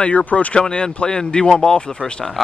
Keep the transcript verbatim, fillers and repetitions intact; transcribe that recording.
Your approach coming in, playing D one ball for the first time.